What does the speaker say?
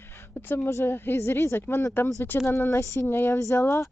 Оце може і зрізати. У мене там, звичайно, на насіння я взяла.